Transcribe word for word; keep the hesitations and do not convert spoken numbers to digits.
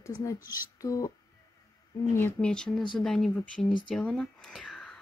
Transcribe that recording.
Это значит, что нет, мечено, задание вообще не сделано.